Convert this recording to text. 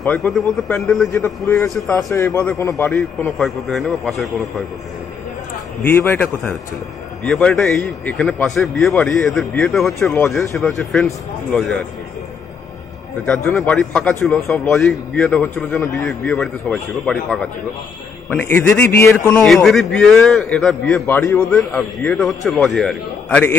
ক্ষয়ক্ষতি বলতে প্যান্ডেলে যেটা পুড়ে গেছে তা সে এবারে কোনো বাড়ির কোনো ক্ষয়ক্ষতি হয়নি বা পাশের কোনো ক্ষয়ক্ষতি হয়নি। বিয়ে বাড়িটা কোথায় হচ্ছিল? বিয়ে বাড়িটা এই এখানে পাশে বিয়ে বাড়ি, এদের বিয়েটা হচ্ছে লজে, সেটা হচ্ছে ফ্রেন্ডস লজে আর কি। তো যার জন্য বাড়ি ফাঁকা ছিল, সব লজে বিয়েটা হচ্ছিল, যেন বিয়ে বাড়িতে সবাই ছিল, বাড়ি ফাঁকা ছিল। মানে এদেরই বিয়ের কোনো, এদেরই বিয়ে, এটা বিয়ে বাড়ি ওদের, আর বিয়েটা হচ্ছে লজে আর কি। আর।